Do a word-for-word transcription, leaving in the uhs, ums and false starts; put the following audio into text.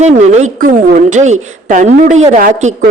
நினைக்கும் ஒன்றை தன்னுடையதாக்கிக்.